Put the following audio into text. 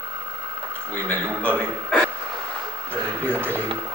U ime ljubavi. Dragi prijatelji.